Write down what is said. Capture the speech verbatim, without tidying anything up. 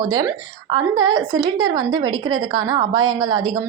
போது அந்த சிலிண்டர் வந்து வெடிக்கிறதுக்கான அபாயங்கள் அதிகம்.